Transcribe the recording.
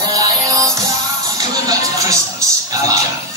Coming back to Christmas, if we can.